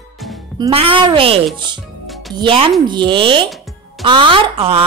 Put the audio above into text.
Marriage. M-A-R-R-I-A-G-E.